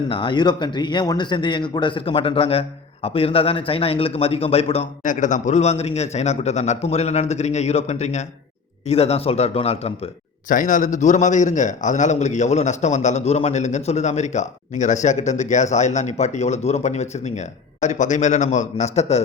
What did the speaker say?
Europe country ஏன் ஒன்று சேர்ந்து எங்க கூட சேர்க்க மாட்டேன்றாங்க? அப்போ இருந்தால் தானே சைனா எங்களுக்கு மதிக்கும், பயப்படும். சைனா கிட்ட தான் பொருள் வாங்குறீங்க, சைனா கிட்ட தான் நட்பு முறையில் நடந்துக்கிறீங்க யூரோப் கண்ட்ரிங்க. இதை தான் சொல்றார் டொனால்ட் ட்ரம்ப். சைனாலேருந்து தூரமாகவே இருங்க, அதனால உங்களுக்கு எவ்வளோ நஷ்டம் வந்தாலும் தூரமாக நில்லுங்கன்னு சொல்லுது அமெரிக்கா. நீங்கள் ரஷ்யா கிட்ட இருந்து கேஸ் ஆயில்லாம் நிப்பாட்டி எவ்வளோ தூரம் பண்ணி வச்சிருந்தீங்க. மாதிரி பகை மேலே நம்ம நஷ்டத்தை